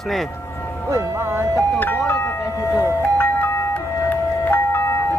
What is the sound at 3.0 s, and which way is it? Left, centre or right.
Music, left.